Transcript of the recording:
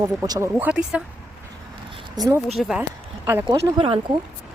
Знову почало рухатися, знову живе, але кожного ранку.